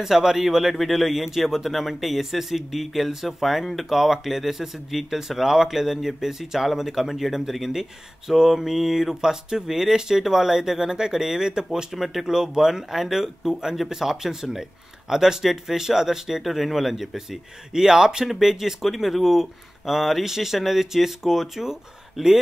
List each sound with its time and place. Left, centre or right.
0.0 s speech: centre
0.7 s speech: centre
16.4 s speech: centre